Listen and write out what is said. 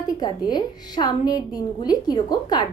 জাতিকাদের সামনের দিনগুলি কীরকম কাটবে।